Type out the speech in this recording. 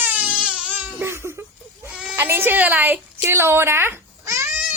อันนี้ชื่ออะไร ชื่อโลนะ